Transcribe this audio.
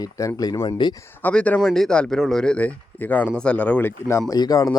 Neat and clean വണ്ടി. അപ്പോൾ ഇത്തരം വണ്ടി താല്പര്യമുള്ളവർ ഇതേ ഈ കാണുന്ന സെല്ലറെ ഈ കാണുന്ന.